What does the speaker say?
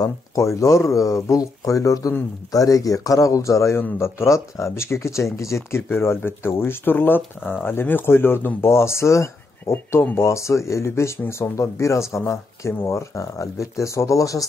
Койлор, бул койлордун дареги Кара Кулжа районунда турат. Бишкекке чейинки жеткирип берүү албетте уюштурулат. Ал эми койлордун баасы, оптом баасы 55 000 сомдон бир аз гана кеми бар. Албетте, соодалашасыздар.